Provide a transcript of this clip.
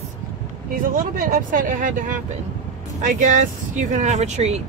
He's a little bit upset it had to happen. I guess you can have a treat.